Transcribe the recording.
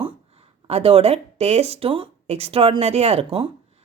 அதோட டேஸ்ட்டும் எக்ஸ்ட்ராடினரியாக இருக்கும்.